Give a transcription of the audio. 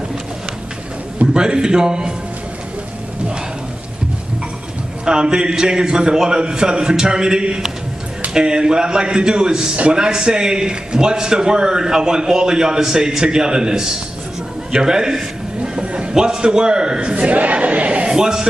We ready for y'all. I'm David Jenkins with the Order of the Feather Fraternity. And what I'd like to do is, when I say, what's the word, I want all of y'all to say togetherness. You ready? What's the word? Togetherness. What's the